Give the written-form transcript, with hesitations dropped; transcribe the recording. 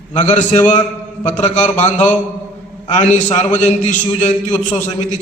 नगरसेवक, पत्रकार बांधव आणि सार्वजयंती शिवजयंती उत्सव समिती.